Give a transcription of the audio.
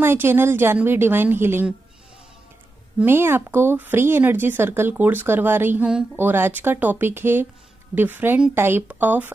My channel Janvi divine healing. मैं आपको free energy circle course करवा रही हूँ और आज का टॉपिक है different type of